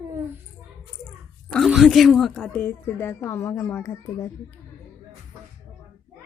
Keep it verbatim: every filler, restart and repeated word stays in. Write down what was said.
আমাকে মাখাতে এসছে দেখো, আমাকে মাখাতে দেখো।